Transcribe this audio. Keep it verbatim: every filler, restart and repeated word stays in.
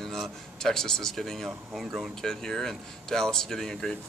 And uh, Texas is getting a homegrown kid here, and Dallas is getting a great